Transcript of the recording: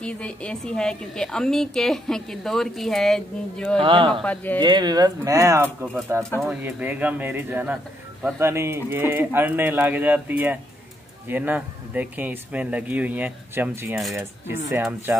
चीज़ ऐसी है क्योंकि अम्मी के दौर की है जो हाँ, यहाँ पर जो है। ये व्यूअर्स मैं आपको बताता हूँ, ये बेगम मेरी जो है ना, पता नहीं ये अड़ने लग जाती है। ये ना देखें, इसमें लगी हुई हैं चमचियाँ व्यूअर्स, जिससे हम।